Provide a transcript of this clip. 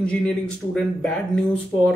Engineering student, bad news for